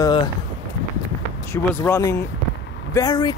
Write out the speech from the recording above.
She was running very